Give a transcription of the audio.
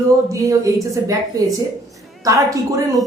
দিয়ে এইচএসে ব্যাক পেয়েছে, তারা কি করে।